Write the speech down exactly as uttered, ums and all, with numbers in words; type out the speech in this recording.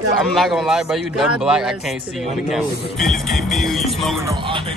I'm not gonna lie, bro. You dumb black. I can't see you on the camera, bro.